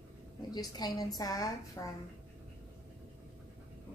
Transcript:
We just came inside from